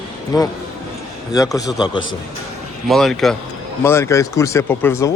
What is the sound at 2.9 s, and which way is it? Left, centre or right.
A man's voice, centre.